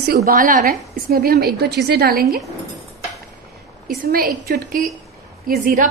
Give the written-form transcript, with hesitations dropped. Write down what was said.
इसे उबाल आ रहा है, इसमें अभी हम एक दो चीजें डालेंगे। इसमें एक चुटकी ये जीरा।